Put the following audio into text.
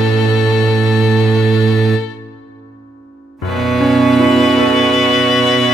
(no speech)